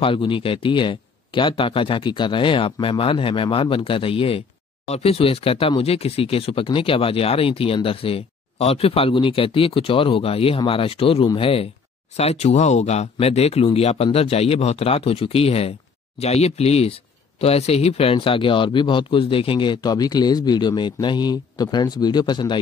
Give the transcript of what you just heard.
फाल्गुनी कहती है, क्या ताका झांकी कर रहे हैं आप, मेहमान हैं, मेहमान बनकर रहिए। और फिर सुरेश कहता, मुझे किसी के सुपकने की आवाजें आ रही थी अंदर से। और फिर फाल्गुनी कहती है, कुछ और होगा, ये हमारा स्टोर रूम है, शायद चूहा होगा, मैं देख लूंगी, आप अंदर जाइए, बहुत रात हो चुकी है, जाइए प्लीज। तो ऐसे ही फ्रेंड्स आगे और भी बहुत कुछ देखेंगे। तो अभी के लिए इस वीडियो में इतना ही। तो फ्रेंड्स वीडियो पसंद आई।